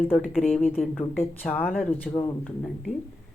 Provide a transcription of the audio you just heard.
తోటి గ్రేవీ తింటుంటే చాలా రుచిగా ఉంటుందండి.